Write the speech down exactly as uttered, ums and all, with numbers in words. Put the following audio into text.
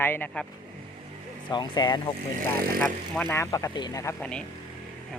นะครับ สองแสนหกหมื่นบาทนะครับหม้อน้ำปกตินะครับคันนี้